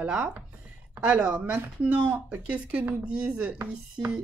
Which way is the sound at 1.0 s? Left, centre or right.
Right.